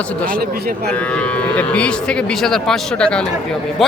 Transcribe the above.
দর্শক, এটা 20 থেকে 20,500 টাকা হলে বিক্রি হবে।